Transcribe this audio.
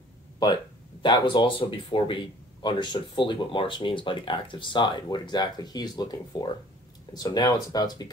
But that was also before we understood fully what Marx means by the active side, what exactly he's looking for. And so now it's about to